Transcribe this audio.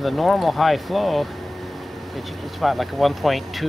The normal high flow, it's about like a 1.2